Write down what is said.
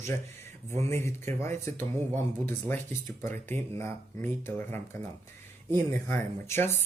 Вже вони відкриваються, тому вам буде з легкістю перейти на мій телеграм-канал. І не гаємо часу.